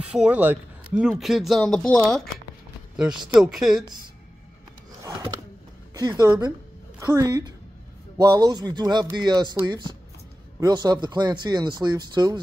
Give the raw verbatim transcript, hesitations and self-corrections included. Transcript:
Four, like New Kids on the Block. They're still kids. Keith Urban, Creed, Wallows. We do have the uh, sleeves. We also have the Clancy and the sleeves too.